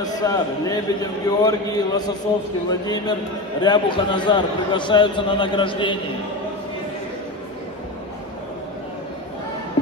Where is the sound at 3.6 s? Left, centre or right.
Centre.